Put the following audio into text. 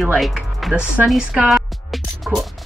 Like the sunny sky. Cool.